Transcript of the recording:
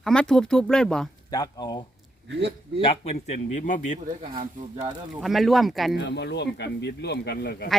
เอามาทุบๆเลยบ่ จักเอา บิดบิด จักเป็นเส้นบิดมาบิด ผู้ใดก็ห้ามสูบยาเด้อลูก เอามาร่วมกัน เอามาร่วมกันบิดร่วมกันแล้วก็